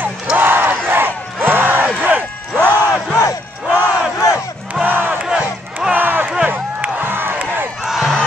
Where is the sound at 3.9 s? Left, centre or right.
Centre.